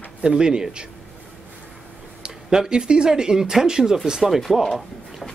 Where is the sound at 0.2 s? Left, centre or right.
Right.